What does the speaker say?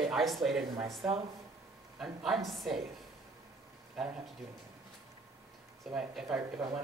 Isolated in myself, I'm safe. I don't have to do anything. So if I want